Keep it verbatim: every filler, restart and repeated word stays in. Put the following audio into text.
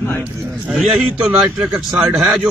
यही तो nitric oxide है जो।